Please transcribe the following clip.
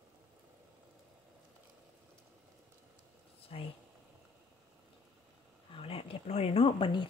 ໃສ່ ເອົາລະ ຮຽບຮ້ອຍແລ້ວເນາະ ບັດນີ້